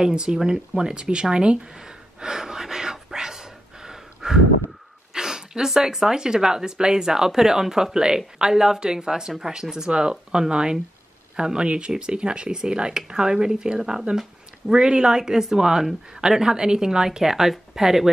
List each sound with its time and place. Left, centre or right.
0.0 s speech: centre
1.3 s gasp: centre
8.4 s speech: centre